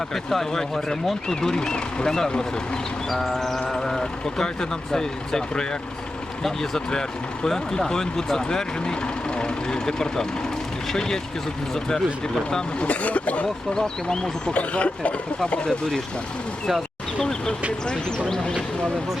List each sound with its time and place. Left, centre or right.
0.1 s speech: centre
1.4 s speech: left
3.1 s speech: centre
8.8 s speech: left
12.8 s speech: left
13.7 s speech: left
14.5 s speech: left
17.2 s speech: left